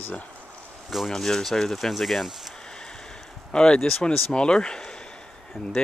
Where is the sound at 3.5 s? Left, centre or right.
Centre.